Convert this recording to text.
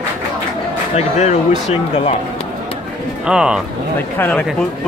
Like they're wishing the luck. Ah, Like kind of like.